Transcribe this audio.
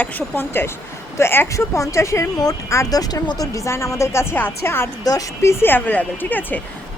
150। তো 150-এর মোট 8-10টার মতো ডিজাইন আমাদের কাছে আছে, 8-10 পিসই অ্যাভেলেবেল, ঠিক আছে।